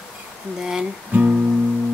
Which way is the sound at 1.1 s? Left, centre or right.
Right.